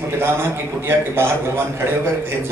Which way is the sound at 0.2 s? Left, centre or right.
Right.